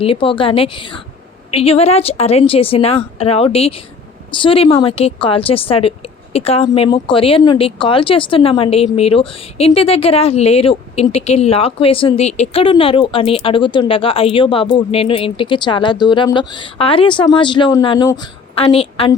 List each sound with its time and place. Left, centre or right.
0.0 s speech: left